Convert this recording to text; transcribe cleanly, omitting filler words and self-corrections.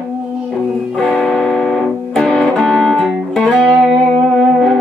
(no speech)